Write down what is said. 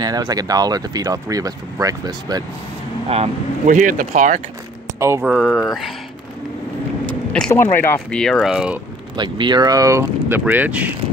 Yeah, that was like $1 to feed all three of us for breakfast. But we're here at the park over, it's the one right off Viero, like Viero, the bridge.